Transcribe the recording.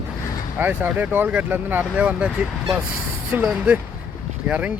ஆயிஷ் அப்படியே டோல்கேட்லேருந்து நடந்தே வந்தாச்சு. பஸ்ஸுலேருந்து இறங்கி.